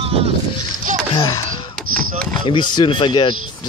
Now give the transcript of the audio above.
Maybe soon if I get.